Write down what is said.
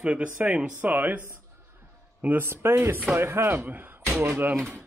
The same size, and the space I have for them.